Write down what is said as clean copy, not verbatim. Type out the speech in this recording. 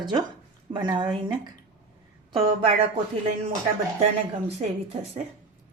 જો બનાવીને તો બાળકોથી લઈને મોટા બધાને ગમશે એવી થશે.